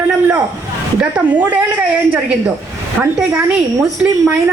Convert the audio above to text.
గత 3 ఏళ్లుగా ఏం జరిగిందో, అంతేగాని ముస్లిం.